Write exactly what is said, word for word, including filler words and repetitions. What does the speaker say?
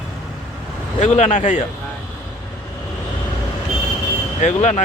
এগুলা না খাইয়া, এগুলা না।